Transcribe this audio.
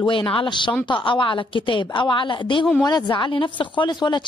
ألوان على الشنطة أو على الكتاب أو على أيديهم، ولا تزعلي نفسك خالص ولا.